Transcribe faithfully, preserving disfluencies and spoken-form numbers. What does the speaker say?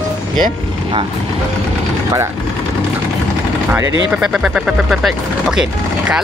Okey. Ha. Nampak tak? Ha, dia ni pek pek pek pek pek pek pek. Okey.